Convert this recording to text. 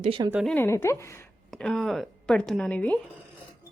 ఉద్దేశంతోనే నేనైతే పెడుతున్నాను ఇది.